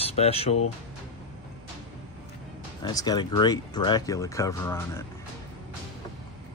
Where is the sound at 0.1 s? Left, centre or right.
Centre.